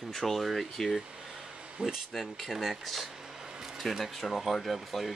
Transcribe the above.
Controller right here, which then connects to an external hard drive with all your